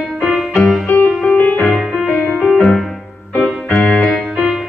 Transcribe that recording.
(no speech)